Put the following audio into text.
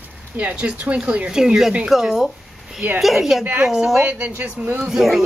Yeah, just twinkle your There you go. Just, yeah. There you go. Away, then just move them a